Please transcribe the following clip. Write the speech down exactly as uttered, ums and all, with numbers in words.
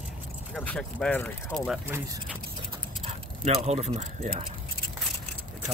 I gotta check the battery. Hold that, please. No, hold it from the, yeah.